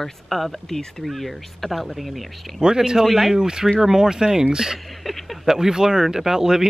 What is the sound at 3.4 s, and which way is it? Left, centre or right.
Speech, right.